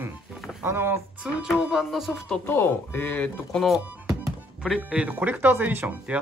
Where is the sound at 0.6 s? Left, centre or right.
Right.